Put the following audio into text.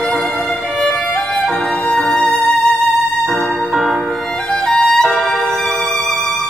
(no speech)